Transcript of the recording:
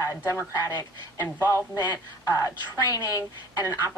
democratic involvement, training, and an opportunity.